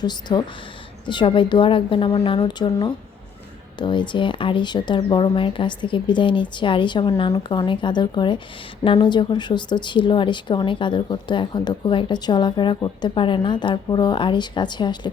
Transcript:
অসুস্থ। তো সবাই দোয়া রাখবেন আমার নানুর জন্য। তো এই যে আরিশও তার বড় মায়ের কাছ থেকে বিদায় নিচ্ছে। আরিশ আমার নানুকে অনেক আদর করে। নানু যখন সুস্থ ছিল আরিশকে অনেক আদর করতো, এখন তো খুব একটা চলাফেরা করতে পারে না, তারপরও আরিশ কাছে আসলে।